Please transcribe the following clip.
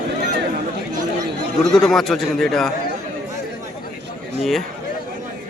দুটো দুটো মাছ চলছে কিন্তু এটা নিয়ে।